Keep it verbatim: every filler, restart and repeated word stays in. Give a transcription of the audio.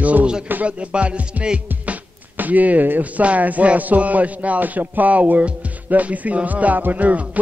Souls are corrupted by the snake. Yeah, if science has so What, what? much knowledge and power, let me see them Uh-uh, stop an uh-uh. earthquake.